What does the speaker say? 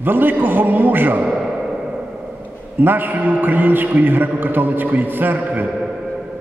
Великого мужа нашої української греко-католицької церкви.